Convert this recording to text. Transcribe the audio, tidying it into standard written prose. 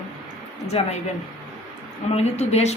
জানাইবেন। আমার কিন্তু বেশ।